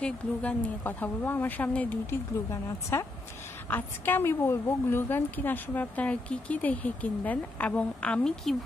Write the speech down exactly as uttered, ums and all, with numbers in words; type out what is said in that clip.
Glue gun নিয়ে কথা বলবো। আমার সামনে দুইটি গ্লুগান আছে। আজকে আমি বলবো গ্লুগান কেনার সময় আপনারা কি কি দেখে কিনবেন এবং আমি কি।